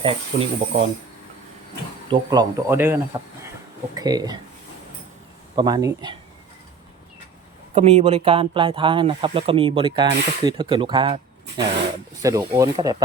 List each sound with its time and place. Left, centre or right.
0.0 s speech: centre
2.0 s speech: centre
5.5 s speech: centre
7.7 s speech: centre